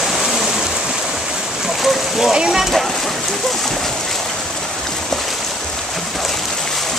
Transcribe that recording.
I remember.